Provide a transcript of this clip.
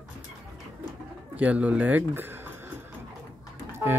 Yellow leg.